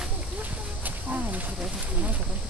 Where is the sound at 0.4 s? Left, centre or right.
Right.